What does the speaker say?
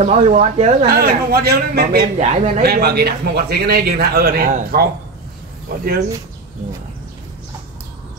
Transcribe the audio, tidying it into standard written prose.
មកវត្តយើង មកវត្តយើងហ្នឹង មានយាយមានអី បើគេដាក់មកវត្តផ្សេងនេះយើងថាអឺនេះខុសវត្តយើង។